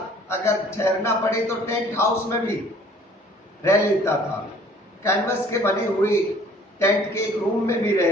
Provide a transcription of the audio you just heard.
अगर ठहरना पड़े तो टेंट हाउस में भी रह लेता था। कैनवस के बने हुए टेंट के एक रूम में भी रह।